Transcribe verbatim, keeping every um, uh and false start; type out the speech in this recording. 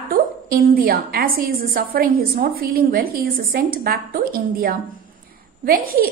To India. As he is suffering, he is not feeling well, he is sent back to India. When he